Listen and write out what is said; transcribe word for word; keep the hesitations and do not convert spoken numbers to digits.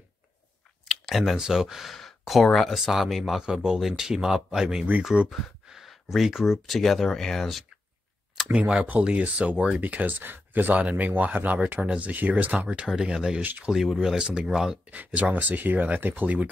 And then so Korra, Asami, Mako, and Bolin team up, I mean regroup, regroup together. And meanwhile, Poli is so worried because Ghazan and Ming-Hua have not returned and Zahir is not returning, and then Poli would realize something wrong is wrong with Zahir, and I think Poli would